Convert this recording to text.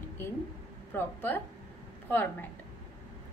In proper format.